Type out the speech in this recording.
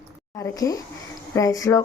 వారికి రైస్లో.